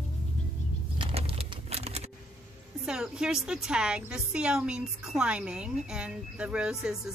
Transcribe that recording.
So here's the tag. The CL means climbing, and the roses is